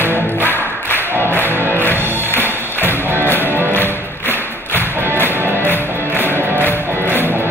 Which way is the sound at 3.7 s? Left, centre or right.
Left.